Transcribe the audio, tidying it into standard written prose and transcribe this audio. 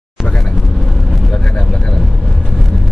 Belah kanan. Belah kanan, belah kanan.